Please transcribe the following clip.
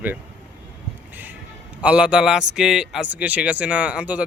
আল্লাহ তাআলা আজকে শেখ হাসিনা আন্তর্জাতিক।